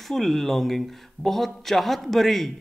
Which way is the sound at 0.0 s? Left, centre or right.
Centre.